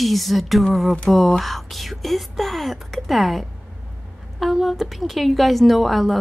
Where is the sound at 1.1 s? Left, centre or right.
Centre.